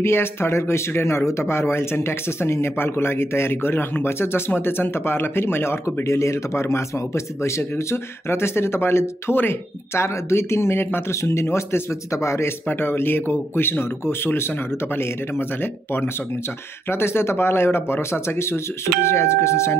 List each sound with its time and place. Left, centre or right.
0.0 s speech: left
6.0 s speech: left
12.1 s speech: left
12.6 s speech: left